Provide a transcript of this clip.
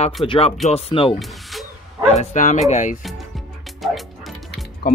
For drop just now. You understand me, guys? Come.